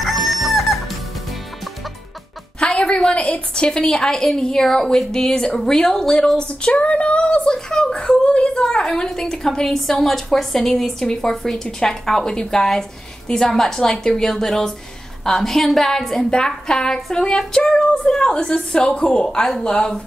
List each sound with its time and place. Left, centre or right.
0.0 s chicken: centre
2.6 s a woman's voice: centre